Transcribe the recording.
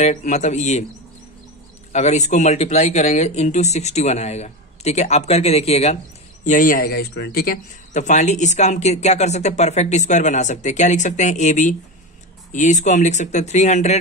मतलब ये अगर इसको मल्टीप्लाई करेंगे इंटू 61 आएगा, ठीक है। आप करके देखिएगा यही आएगा स्टूडेंट, ठीक है। तो फाइनली इसका हम क्या कर सकते हैं, परफेक्ट स्क्वायर बना सकते हैं। क्या लिख सकते हैं, ए बी, ये इसको हम लिख सकते हैं 300।